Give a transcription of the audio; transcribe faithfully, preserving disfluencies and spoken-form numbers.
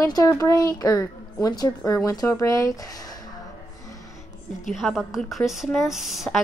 Winter break or winter or winter break? Did you have a good Christmas? I